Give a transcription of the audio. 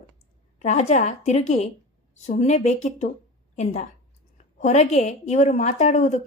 ರಾಜ ತಿರುಗಿ ಸುಮ್ಮನೆ ಬೇಕಿತ್ತು ಎಂದ. ಹೊರಗೆ ಇವರು ಮಾತಾಡುವುದು.